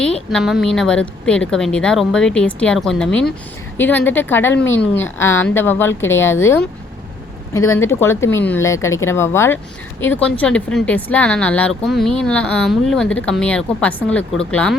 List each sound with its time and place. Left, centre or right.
0.0 s speech: centre
4.5 s speech: left
4.8 s speech: centre